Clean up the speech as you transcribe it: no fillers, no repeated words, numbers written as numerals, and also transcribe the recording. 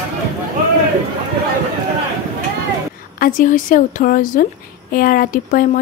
আজি হৈছে 18 জুন। এয়া ৰাতিপুৱাই মই।